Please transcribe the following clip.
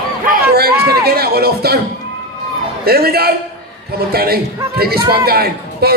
Sure, he's going to get that one off though. Here we go. Come on, Danny. Keep this one going. Boom.